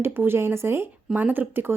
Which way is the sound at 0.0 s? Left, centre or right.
Right.